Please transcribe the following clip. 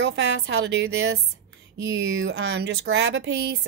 Real fast, how to do this. You just grab a piece.